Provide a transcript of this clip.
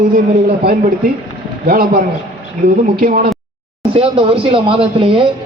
விதிமுறைகளை பயன்படுத்தி வேலை பாருங்க. இது வந்து முக்கியமான. சேர்ந்த ஒரு சில மாதத்திலேயே.